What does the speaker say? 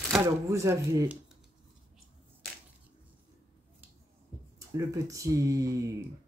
Alors, vous avez le petit